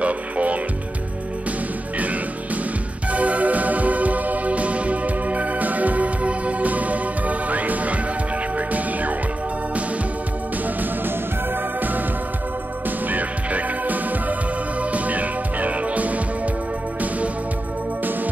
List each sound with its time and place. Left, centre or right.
0.0 s music: right
3.1 s music: right
13.1 s music: right